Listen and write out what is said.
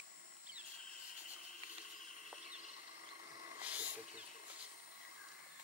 Good picture.